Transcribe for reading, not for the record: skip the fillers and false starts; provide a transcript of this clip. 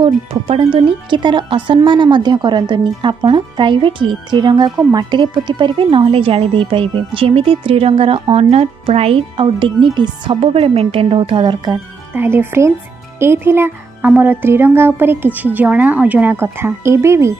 ଫୋପାଡ଼ନ୍ତୁନି କି ତାର ଅସମ୍ମାନ ମଧ୍ୟ କରନ୍ତୁନି। ଆପଣ ପ୍ରାଇଭେଟଲି ତ୍ରିରଙ୍ଗାକୁ ମାଟିରେ ପୋତି ପାରିବେ, ନହେଲେ ଜାଳି ଦେଇପାରିବେ। ଯେମିତି ତ୍ରିରଙ୍ଗାର ଅନର, ପ୍ରାଇଡ୍ ଆଉ ଡିଗ୍ନିଟି ସବୁବେଳେ ମେଣ୍ଟେନ୍ ରହୁଥିବା ଦରକାର। ତାହେଲେ ଫ୍ରେଣ୍ଡସ୍, ଏଇ ଥିଲା ଆମର ତ୍ରିରଙ୍ଗା ଉପରେ କିଛି ଜଣା ଅଜଣା କଥା। ଏବେ ବି।